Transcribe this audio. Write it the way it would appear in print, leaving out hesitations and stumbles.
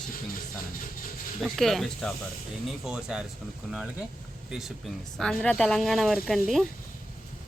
Shipping ఇస్తానండి. Best best offer. Any four saris కొనుక్కున్న వాళ్ళకి ఫ్రీ షిప్పింగ్ ఇస్తాను. ఆంధ్ర, తెలంగాణ వరకు అండి.